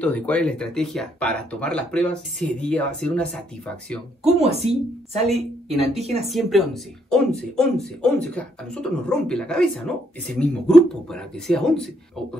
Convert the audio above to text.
De cuál es la estrategia para tomar las pruebas, ese día va a ser una satisfacción. ¿Cómo así sale en antígena siempre 11? 11, 11, 11. O sea, a nosotros nos rompe la cabeza, ¿no? Es el mismo grupo para que sea 11. O